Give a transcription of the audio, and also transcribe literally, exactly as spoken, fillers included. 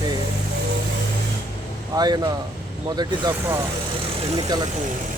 ఆయన మొదటి దఫా ఎన్నికలకు.